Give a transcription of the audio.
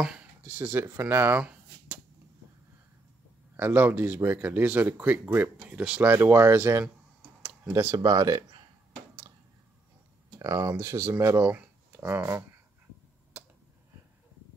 This is it for now. I love these breakers. These are the quick grip. You just slide the wires in, and that's about it. This is the metal.